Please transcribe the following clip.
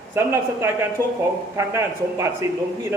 สำหรับสไตล์การชกของทางด้านสมบัติศิษย์หลวงพี่